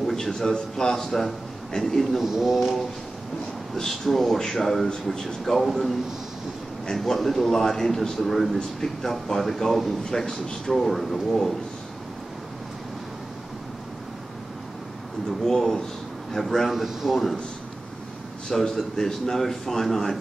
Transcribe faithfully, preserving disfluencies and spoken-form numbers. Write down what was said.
Which is earth plaster, and in the wall the straw shows, which is golden, and what little light enters the room is picked up by the golden flecks of straw in the walls. And the walls have rounded corners so that there's no finite.